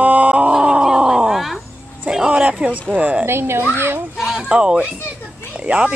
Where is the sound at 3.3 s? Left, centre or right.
Right.